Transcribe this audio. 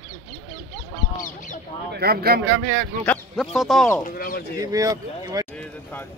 Come, come, come here, group. Group photo. Give me up.